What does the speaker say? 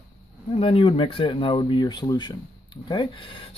And then you would mix it and that would be your solution. Okay?